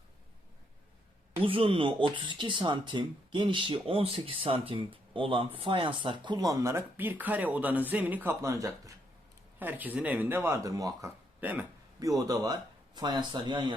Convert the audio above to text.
Uzunluğu 32 santim, genişliği 18 santim olan fayanslar kullanılarak bir kare odanın zemini kaplanacaktır. Herkesin evinde vardır muhakkak, değil mi? Bir oda var, fayanslar yan yana.